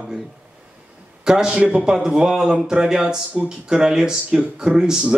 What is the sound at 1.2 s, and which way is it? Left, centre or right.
A man's voice, centre.